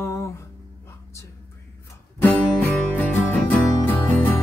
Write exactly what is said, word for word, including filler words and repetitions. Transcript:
One, two, three, four.